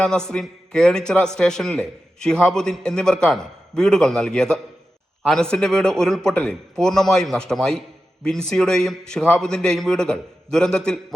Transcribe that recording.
നസ്രീൻ, കേണിച്ചിറ സ്റ്റേഷനിലെ ഷിഹാബുദ്ദീൻ എന്നിവർക്കാണ് വീടുകൾ നൽകിയത്. അനസിന്റെ വീട് ഉരുൾപൊട്ടലിൽ പൂർണ്ണമായും നഷ്ടമായി. ബിൻസിയുടെയും ഷിഹാബുദ്ദീന്റെയും വീടുകൾ ദുരന്തത്തിൽ